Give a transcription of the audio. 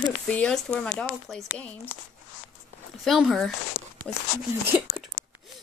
Videos to where my dog plays games. I film her with.